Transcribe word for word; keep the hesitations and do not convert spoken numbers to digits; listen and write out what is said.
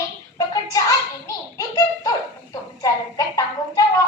Pekerjaan ini dituntut untuk menjalankan tanggungjawab.